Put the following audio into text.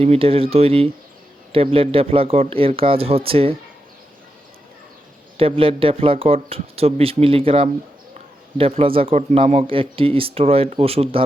লিমিটেডের তৈরি ট্যাবলেট ডেফলাকট এর কাজ হচ্ছে, ট্যাবলেট ডেফলাকট 24 মিলিগ্রাম ডেফলাজাকট নামক একটি স্টেরয়েড ওষুধ।